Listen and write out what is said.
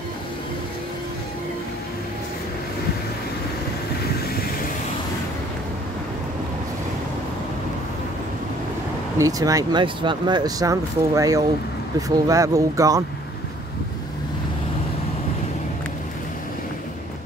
Need to make most of that Motosan before they're all gone.